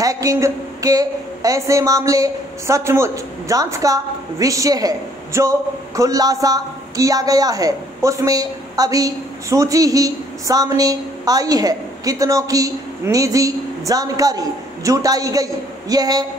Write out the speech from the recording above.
Hacking के ऐसे मामले सचमुच जांच का विषय है। जो खुलासा किया गया है उसमें अभी सूची ही सामने आई है, कितनों की निजी जानकारी जुटाई गई यह।